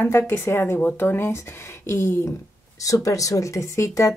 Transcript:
Encanta que sea de botones y súper sueltecita.